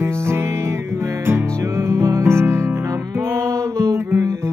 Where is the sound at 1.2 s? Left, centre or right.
Right.